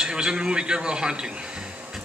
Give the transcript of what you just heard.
It was in the movie Good Will Hunting.